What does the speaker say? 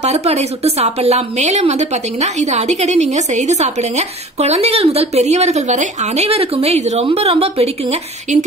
பருப்பு அடை சுட்டு சாப்பிடலாம். மேலும் வந்து பாத்தீங்கன்னா இது அடிக்கடி நீங்க செய்து சாப்பிடுங்க. குழந்தைகள் முதல் பெரியவர்கள் வரை அனைவருக்குமே இது ரொம்ப ரொம்ப பிடிக்குங்க.